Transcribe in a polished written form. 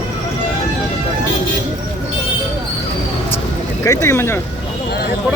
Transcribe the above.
ಕೈ ತೆಗಿ ಮಂಜಣ್ಣ.